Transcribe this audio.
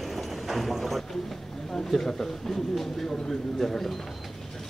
Jorhat. Jorhat.